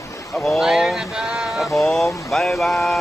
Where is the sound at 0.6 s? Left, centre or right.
Centre.